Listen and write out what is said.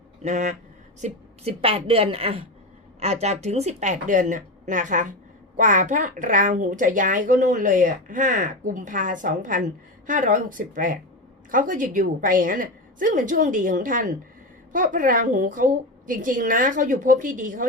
นะ18 เดือนอะ อาจจะถึง 18 เดือนนะคะ กว่าพระราหูจะย้ายก็โน่นเลยอ่ะ5 กุมภา 2568เขาก็หยุดอยู่ไปอย่างนั้นน่ะซึ่งเป็นช่วงดีของท่าน เพราะพระราหูเขาจริงๆนะเขาอยู่ภพที่ดีเขา